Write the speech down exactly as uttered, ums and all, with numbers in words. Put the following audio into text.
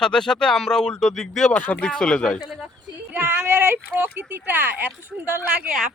সাথে সাথে আমরা উল্টো দিক দিয়ে বাসার দিক চলে যাই। চলে যাচ্ছি। গ্রামের এই প্রকৃতিটা এত সুন্দর লাগে।